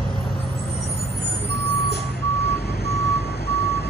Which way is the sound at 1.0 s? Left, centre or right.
Left.